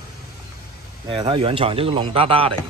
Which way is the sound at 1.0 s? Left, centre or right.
Centre.